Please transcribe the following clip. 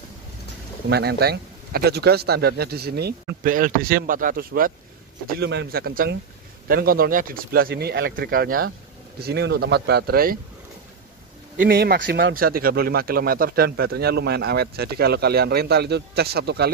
Lumayan enteng. Ada juga standarnya di sini BLDC 400 watt. Jadi lumayan bisa kenceng. Dan kontrolnya di sebelah sini elektrikalnya. Di sini untuk tempat baterai. Ini maksimal bisa 35 km dan baterainya lumayan awet. Jadi kalau kalian rental itu cas satu kali.